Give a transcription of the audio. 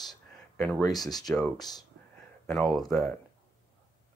And racist jokes and all of that.